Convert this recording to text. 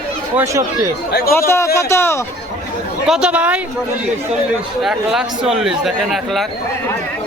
65। কত কত কত ভাই? 1,40,000। দেখেন 1 লাখ।